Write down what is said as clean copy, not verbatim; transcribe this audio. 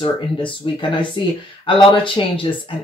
In this week, and I see a lot of changes and